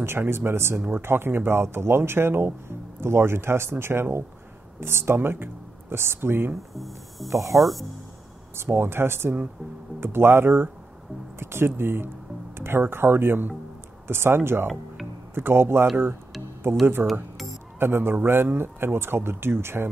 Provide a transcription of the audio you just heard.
In Chinese medicine, we're talking about the lung channel, the large intestine channel, the stomach, the spleen, the heart, small intestine, the bladder, the kidney, the pericardium, the sanjiao, the gallbladder, the liver, and then the Ren and what's called the Du channel.